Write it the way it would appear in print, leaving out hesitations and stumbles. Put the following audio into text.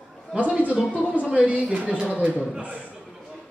まさみつ .com 様より激励書が届いております。